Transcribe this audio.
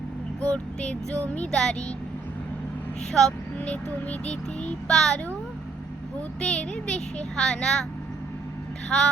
গড়তে জমিদারি। স্বপ্নে তুমি দিতেই পারো ভূতের দেশে হানা।